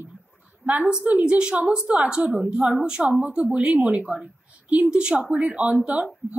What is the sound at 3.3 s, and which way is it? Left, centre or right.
A woman's voice, right.